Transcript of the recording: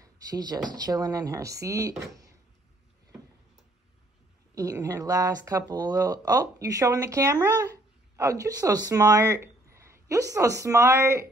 She's just chilling in her seat, eating her last couple little... Oh, you showing the camera? Oh, you're so smart. You're so smart.